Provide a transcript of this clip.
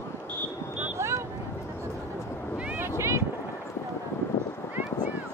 Blue.